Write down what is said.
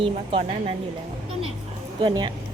มาก่อนหน้านั้นอยู่แล้ว ตัวไหนคะ ตัวเนี้ย